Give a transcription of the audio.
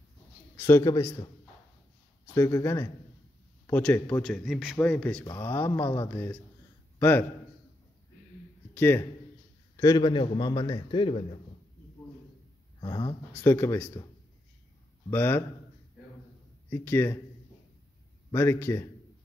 Стойка ба исто. Стойка кане. Почет, почет. Ин пишба, ин пешба. А, молодец. Bir. Ikki. To'g'ri ба ниёку, ман ба не. To'g'ri ба ниёку. Аҳа. Стойка ба исто. Bir. Ikki. Bir, ikki.